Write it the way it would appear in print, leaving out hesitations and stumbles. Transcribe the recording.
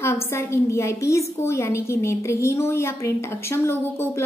अवसर इन VIPs को यानी कि नेत्रहीनों या प्रिंट अक्षम लोगों को उपलब्ध।